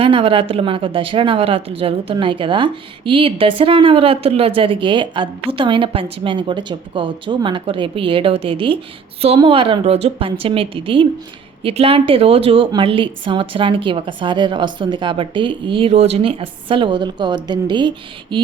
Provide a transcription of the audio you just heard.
నవరాత్రులు మనకు దసరా నవరాత్రులు జరుగుతున్నాయి కదా. ఈ దసరా నవరాత్రుల్లో జరిగే అద్భుతమైన పంచమి అని కూడా చెప్పుకోవచ్చు. మనకు రేపు 7వ తేదీ సోమవారం రోజు పంచమి తిథి. ఇట్లాంటి రోజు మళ్ళీ సంవత్సరానికి ఒకసారి వస్తుంది కాబట్టి ఈ రోజుని అస్సలు వదులుకోవద్దండి. ఈ